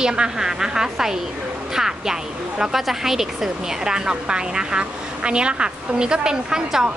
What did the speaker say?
รียมอาหารนะคะ ใส่ถาดใหญ่ แล้วก็จะให้เด็กเสิร์ฟเนี่ย run ออกไปนะคะ อันนี้แหละค่ะ ตรงนี้ก็เป็นขั้นจอ